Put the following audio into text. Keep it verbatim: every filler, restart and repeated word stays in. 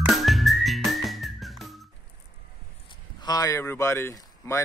Hi everybody, my